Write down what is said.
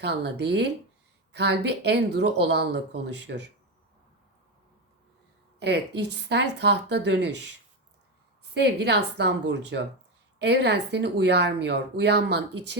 Çıkanla değil, kalbi en duru olanla konuşur. Evet, içsel tahta dönüş. Sevgili Aslan Burcu, evren seni uyarmıyor. Uyanman için.